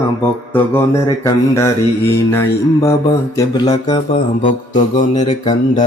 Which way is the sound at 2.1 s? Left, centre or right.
Centre.